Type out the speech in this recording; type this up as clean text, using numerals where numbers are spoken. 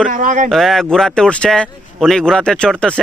ঘোড়াতে উঠছে, উনি ঘোড়াতে চড়তেছে।